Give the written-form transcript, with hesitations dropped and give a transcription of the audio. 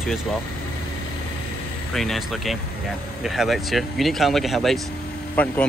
Too as well. Pretty nice looking. Again, your headlights here. Unique kind of looking headlights. Front chrome.